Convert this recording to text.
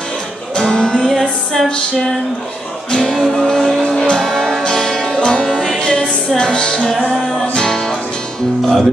The only exception. You are the only exception. I've